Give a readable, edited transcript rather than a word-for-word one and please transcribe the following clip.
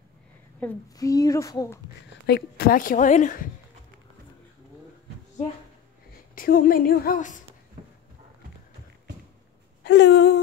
A beautiful, like, backyard. Yeah. To my new house. Hello.